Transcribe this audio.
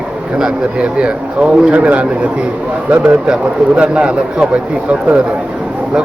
ขณะเกิดเหตุเนี่ยเขาใช้เวลา1 นาที แล้วเดินจากประตูด้านหน้าแล้วเข้าไปที่เคาน์เตอร์เนี่ยแล้ว